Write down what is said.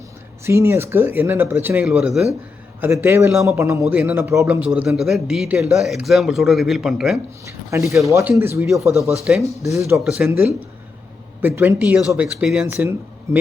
சீனியர்ஸ்க்கு என்னென்ன பிரச்சனைகள் வருது, அது தேவையில்லாமல் பண்ணும்போது என்னென்ன ப்ராப்ளம்ஸ் வருதுன்றதை டீட்டெயில்டாக எக்ஸாம்பிள்ஸோட ரிவீல் பண்ணுறேன். And if you're watching this video for the first time, this is Doctor Senthil with 20 years of experience in.